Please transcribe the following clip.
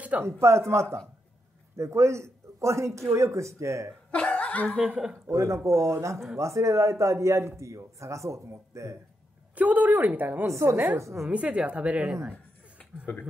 来たの。いっぱい集まったの。で、これに気を良くして、俺のこう、なんていうの、忘れられたリアリティを探そうと思って。郷土料理みたいなもんですよね。そうです、そうです。うん、店では食べられない。